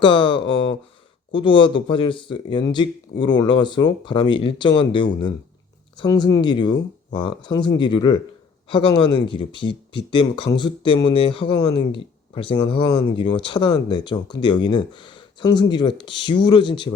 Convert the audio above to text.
아까 고도가 높아질수록 연직으로 올라갈수록 바람이 일정한 뇌우는 상승기류와 상승기류를 하강하는 기류, 비 때문에 강수 때문에 발생한 하강하는 기류가 차단한다 했죠. 근데 여기는 상승기류가 기울어진 채.